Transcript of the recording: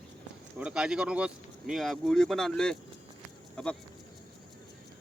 थोडं काळजी करू नकोस, मी गोळी पण आणलोय. हा बघ.